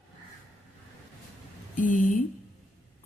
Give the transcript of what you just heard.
E.